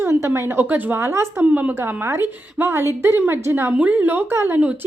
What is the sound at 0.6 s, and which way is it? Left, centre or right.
A woman's voice, right.